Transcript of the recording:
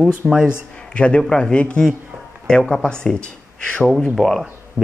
Mas já deu pra ver que é o capacete. Show de bola.